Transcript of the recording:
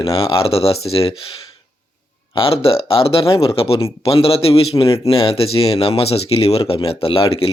ना अर्धा तास त्याचे, अर्धा अर्धा नाही बरं का, पण 15 ते 20 मिनिट नाही त्याची आहे ना मसाज केली बरं का मी आता, लाड केली.